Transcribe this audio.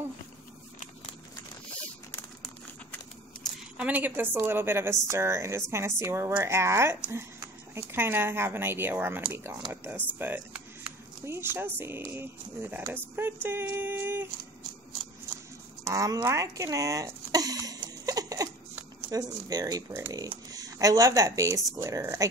I'm going to give this a little bit of a stir and just kind of see where we're at. I kind of have an idea where I'm going to be going with this, but we shall see. Ooh, that is pretty. I'm liking it. This is very pretty. I love that base glitter. I